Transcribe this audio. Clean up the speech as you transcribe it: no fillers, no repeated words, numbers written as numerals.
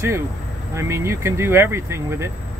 Too. I mean, you can do everything with it.